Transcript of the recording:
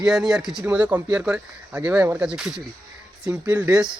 বিরিয়ানি আর খিচুড়ির মধ্যে কম্পেয়ার করে আগে ভাই আমার কাছে খিচুড়ি সিম্পল ডিশ।